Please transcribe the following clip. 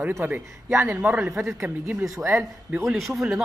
خريطة ب. يعني المرة اللي فاتت كان بيجيب لي سؤال بيقول لي شوف اللي.